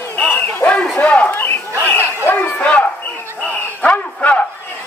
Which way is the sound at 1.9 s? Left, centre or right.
Left.